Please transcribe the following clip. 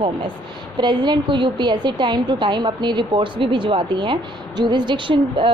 President को UPSC time to time अपनी reports भी भिजवाती हैं। जुरिस्डिक्शन।